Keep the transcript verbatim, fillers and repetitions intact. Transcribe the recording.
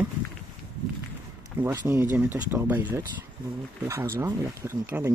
Właśnie jedziemy też to obejrzeć, do blacharza i lakiernika.